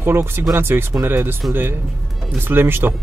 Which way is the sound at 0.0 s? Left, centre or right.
Right.